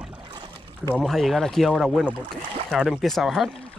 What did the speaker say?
Pero vamos a llegar aquí ahora, bueno, porque ahora empieza a bajar.